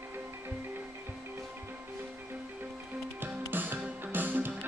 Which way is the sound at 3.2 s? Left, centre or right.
Right.